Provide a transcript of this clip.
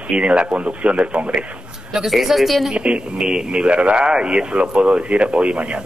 Y en la conducción del Congreso. Lo que usted sostiene. Es mi verdad y eso lo puedo decir hoy y mañana.